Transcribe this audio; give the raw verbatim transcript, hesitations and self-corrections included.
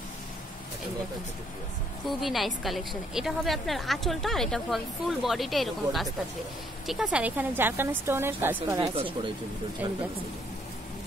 এই দেখেন, খুবই নাইস কালেকশন। এটা হবে আপনার আঁচলটা, আর এটা ফুল বডিটা এরকম কাজ থাকবে, ঠিক আছে? আর এখানে জারকান স্টোনের কাজ করা আছে। এই দেখেন।